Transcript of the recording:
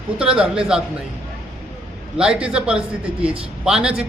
कुत्रे धरले जात नाही, लाईटीची परिस्थिती तीच, पाण्याची.